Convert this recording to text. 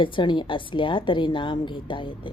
अडचणी असल्या तरी नाम घेता येते.